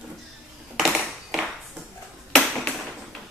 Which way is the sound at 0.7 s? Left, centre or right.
Centre.